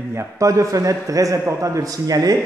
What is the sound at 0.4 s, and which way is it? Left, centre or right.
A man's voice, right.